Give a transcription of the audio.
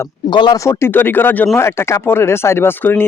গলার ফট্টি তৈরি করার জন্য একটা কাপড়ের সাইড বাস করে নিয়ে।